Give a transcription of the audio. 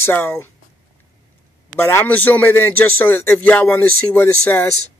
So, but I'm going to zoom it in just so if y'all want to see what it says.